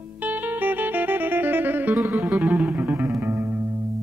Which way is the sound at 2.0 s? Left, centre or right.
Centre.